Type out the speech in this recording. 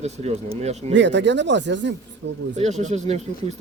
Серйозно, ну я ж не. Ні, так я не вас, я з ним спілкуюся. Та я ж ось з ним спілкуюсь.